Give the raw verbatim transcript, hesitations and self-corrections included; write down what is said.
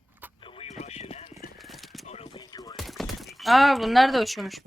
Aa, bunlar da uçmuş.